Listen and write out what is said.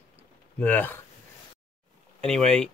Ugh. Anyway,